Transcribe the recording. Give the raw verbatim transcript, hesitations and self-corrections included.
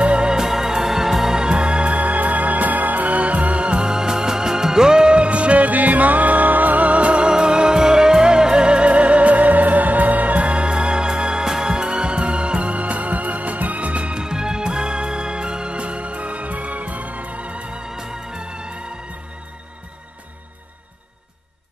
Gocce di mare.